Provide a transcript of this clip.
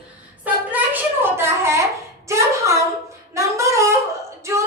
subtraction होता है जब हम नंबर ऑफ जो